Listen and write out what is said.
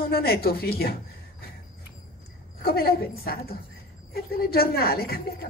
Non è tuo figlio. Come l'hai pensato? È il telegiornale, cambia.